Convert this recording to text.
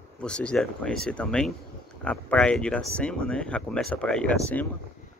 Vocês devem conhecer também a Praia de Iracema, né? Já começa a Praia de Iracema.